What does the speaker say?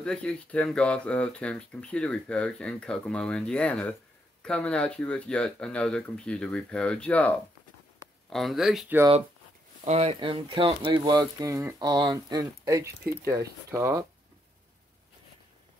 This is Tim Goff of Tim's Computer Repairs in Kokomo, Indiana, coming at you with yet another computer repair job. On this job, I am currently working on an HP desktop.